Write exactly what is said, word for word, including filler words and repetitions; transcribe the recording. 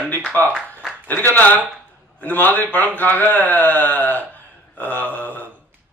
கண்டிப்பா. எதுக்குன்னா இந்த மாதிரி படம்காக.